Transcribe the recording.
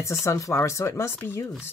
It's a sunflower, so it must be used.